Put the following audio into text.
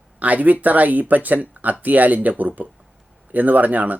അരുവിത്തറ ഈപ്പച്ചൻ അത്തിയാലിന്റെ കുറിപ്പ് എന്ന് പറഞ്ഞാണ്.